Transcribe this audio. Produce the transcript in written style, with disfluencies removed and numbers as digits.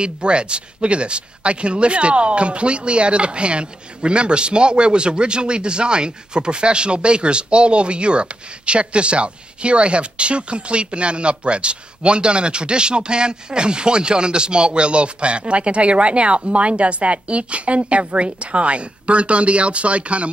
Breads. Look at this. I can lift it completely out of the pan. Remember, Smartware was originally designed for professional bakers all over Europe. Check this out. Here I have two complete banana nut breads, one done in a traditional pan and one done in the Smartware loaf pan. I can tell you right now, mine does that each and every time. Burnt on the outside, kind of.